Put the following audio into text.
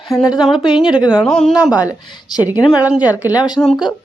എന്നിട്ട് നമ്മൾ പിഴിഞ്ഞെടുക്കുന്നതാണ് ഒന്നാം പാൽ. ശരിക്കും വെള്ളം ചേർക്കില്ല, പക്ഷെ നമുക്ക്.